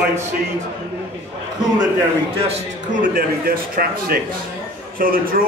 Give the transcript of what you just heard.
Seed, Cooladerry Dust, trap 6. So the draw.